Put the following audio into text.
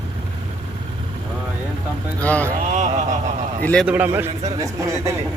ಏನ್ ತಂಪೈತಿ. ಇಲ್ಲೇ ಇದ್ದು ಬಿಡಮ್ಮ.